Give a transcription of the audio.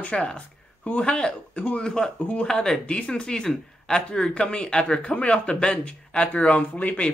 Trask, who had a decent season after coming off the bench after Felipe.